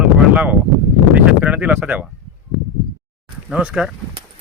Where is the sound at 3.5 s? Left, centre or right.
Centre.